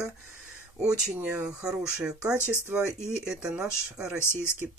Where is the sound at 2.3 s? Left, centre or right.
Left.